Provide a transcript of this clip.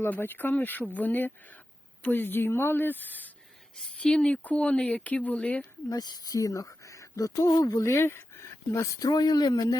Батьками, щоб вони поздіймали з стін ікони, які були на стінах. До того були, настроїли мене.